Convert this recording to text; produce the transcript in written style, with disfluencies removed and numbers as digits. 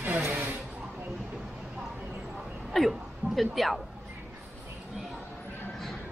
哎呦，又掉了。